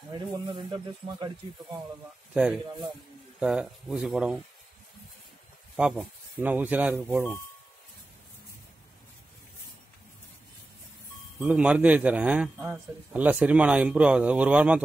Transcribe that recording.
முன்னாடி ஒன்று ரெண்டு அப்படியே சும்மா கடிச்சிக்கிட்டு இருக்கோம், அவ்வளோதான். சரி. நல்லா. இப்போ ஊசி போடவும் பார்ப்போம். இன்னும் ஊசியெல்லாம் இருக்குது, போடுவோம். உள்ளுக்கு மருந்து எழுதி தரேன். ஆ சரி. நல்லா செரிமானம் இம்ப்ரூவ் ஆகுது. ஒரு வாரமாக.